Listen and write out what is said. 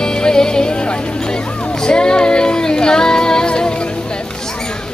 And nights.